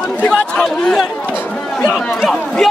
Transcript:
这个臭女人！不要不要不要！